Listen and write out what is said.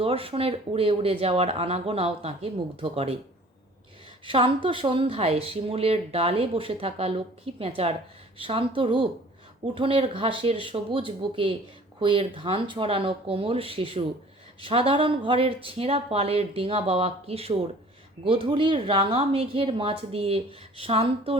সুদর্শনের উড়ে উড়ে যাওয়ার আনাগোনাও তাকে মুগ্ধ করে। শান্ত সন্ধ্যায় শিমুলের ডালে বসে থাকা লক্ষ্মী পেঁচার শান্ত রূপ, উঠোনের ঘাসের সবুজ বুকে খইয়ের ধান ছড়ানো কোমল শিশু, সাধারণ ঘরের ছেঁড়া পালের ডিঙা বাওয়া কিশোর, গোধূলির রাঙা মেঘের মাঝ দিয়ে শান্ত।